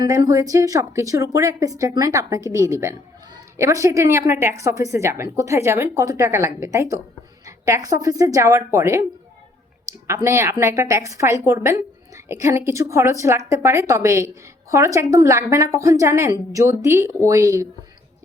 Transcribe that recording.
লেনদেন হয়েছে সব কিছুর উপরে একটা স্টেটমেন্ট আপনাকে দিয়ে দিবেন। এবার সেটা নিয়ে আপনার ট্যাক্স অফিসে যাবেন। কোথায় যাবেন, কত টাকা লাগবে, তাই তো? ট্যাক্স অফিসে যাওয়ার পরে আপনি আপনার একটা ট্যাক্স ফাইল করবেন। এখানে কিছু খরচ লাগতে পারে, তবে খরচ একদম লাগবে না কখন জানেন? যদি ওই